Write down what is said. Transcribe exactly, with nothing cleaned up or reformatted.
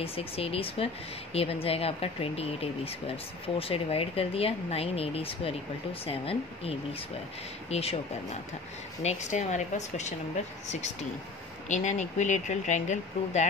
Six A D square, ये बन जाएगा आपका twenty eight A B square. Four से डिवाइड कर दिया, nine A D square equal to seven A B square, ये शो करना था। नेक्स्ट है हमारे पास question number sixteen. In an equilateral triangle prove that.